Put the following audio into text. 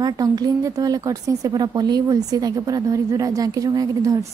Tong clean ଯେତେବେଲେ କରସି, ସେ ପୁରା ପଲେଇ ବୁଲସି, ତାକେ ପୁରା ଧରି ଧୁରା ଜାଙ୍କି ଜୁଙ୍କା କରି ଧରସି।